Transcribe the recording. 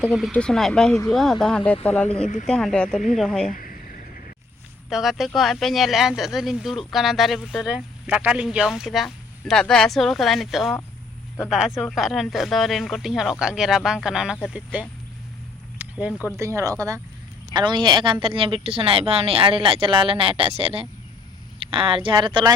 ᱛᱮᱜᱮ ᱵᱤᱴᱩ ᱥᱳᱱᱟ ᱟᱡ ᱵᱟᱭ ᱦᱤᱡᱩᱜᱼᱟ, ᱟᱫᱚ ᱦᱟᱸᱰᱮ ᱛᱚᱞᱟ ᱞᱤᱧ ᱤᱫᱤ ᱛᱮ ᱦᱟᱸᱰᱮ ᱟᱫᱚ ᱞᱤᱧ ᱨᱚᱦᱚᱭᱟ᱾ ᱛᱚ ᱜᱟᱛᱮ ᱠᱚ, ᱱᱚᱜᱼᱚᱭ ᱯᱮ ᱧᱮᱞᱮᱫᱼᱟ, ᱱᱤᱛᱚᱜ ᱫᱚᱞᱤᱧ ᱫᱩᱲᱩᱵ ᱠᱟᱱᱟ ᱫᱟᱨᱮ ᱵᱩᱴᱟᱹ ᱨᱮ᱾ ᱫᱟᱠᱟ ᱞᱤᱧ ᱡᱚᱢ ᱠᱮᱫᱟ, ᱫᱟᱜ ᱫᱚᱭ ᱟᱹᱥᱩᱲ ᱠᱟᱫᱟ ᱱᱤᱛᱚᱜ ᱦᱚᱸ᱾ ᱛᱚ ᱫᱟᱜ ᱟᱹᱥᱩᱲ ᱠᱟᱜ ᱨᱮᱦᱚᱸ ᱱᱤᱛᱚᱜ ᱫᱚ ᱨᱮᱱᱠᱳᱴ ᱤᱧ ᱦᱚᱨᱚᱜ ᱠᱟᱜ ᱜᱮ, ᱨᱟᱵᱟᱝ ᱠᱟᱱᱟ, ᱚᱱᱟ ᱠᱷᱟᱹᱛᱤᱨ ᱛᱮ ᱨᱮᱱᱠᱳᱴ ᱫᱚᱧ ᱦᱚᱨᱚᱜ ᱠᱟᱫᱟ᱾ ᱟᱨ ᱩᱱᱤ ᱦᱮᱡ ᱟᱠᱟᱱ ᱛᱟᱹᱞᱤᱧᱟ ᱵᱤᱴᱴᱩ ᱥᱳᱱᱟ ᱟᱡ ᱵᱟ, ᱩᱱᱤ ᱟᱲᱮ ᱞᱟᱜ ᱪᱟᱞᱟᱣ ᱞᱮᱱᱟ ᱮᱴᱟᱜ ᱥᱮᱫ ᱨᱮ᱾ ᱟᱨ ᱡᱟᱦᱟᱸ ᱨᱮ ᱛᱚᱞᱟ